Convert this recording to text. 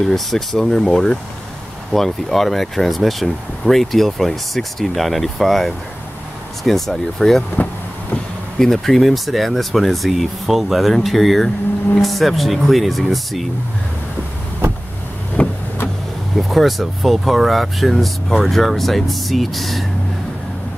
Six-cylinder motor along with the automatic transmission. Great deal for only $69.95. Let's get inside here for you. Being the premium sedan, this one is the full leather interior. Exceptionally clean, as you can see. You of course have full power options, power driver's side seat.